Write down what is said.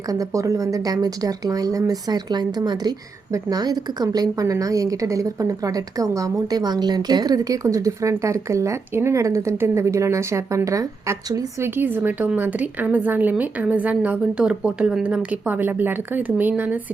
அந்த பொருள் வந்து டேமேஜ்டாக இருக்கலாம், இல்லை மிஸ் ஆயிருக்கலாம், இந்த மாதிரி. பட் நான் எதுக்கு கம்ப்ளைண்ட் பண்ணேன்னா, என்கிட்ட டெலிவர் பண்ண ப்ராடக்ட்டுக்கு அவங்க அமௌண்ட்டே வாங்கலன்ட்டு. கேட்குறதுக்கே கொஞ்சம் டிஃப்ரெண்ட்டாக இருக்குல்ல. என்ன நடந்ததுன்ட்டு இந்த வீடியோவில் நான் ஷேர் பண்ணுறேன். ஆக்சுவலி ஸ்விக்கி, ஜொமேட்டோ மாதிரி அமேசான்லேயுமே அமேசான் நவ்ன்ட்டு ஒரு போர்ட்டல் வந்து நமக்கு இப்போ அவைலபிளாக இருக்குது. இது மெயினான.